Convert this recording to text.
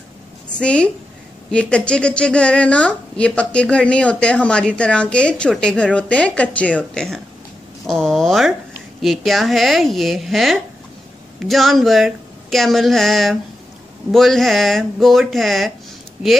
सी, ये कच्चे कच्चे घर है ना, ये पक्के घर नहीं होते, हमारी तरह के छोटे घर होते हैं, कच्चे होते हैं। और ये क्या है? ये है जानवर, कैमल है, बुल है, गोट है, ये।